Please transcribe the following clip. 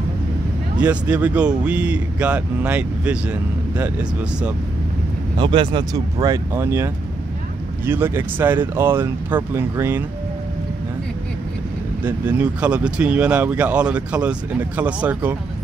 Yes, there we go. We got night vision. That is what's up. I hope that's not too bright on you. You look excited, all in purple and green. Yeah. The new color between you and I, we got all of the colors in the color circle.